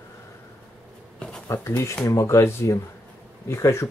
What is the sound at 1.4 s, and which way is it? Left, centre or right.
Speech, left.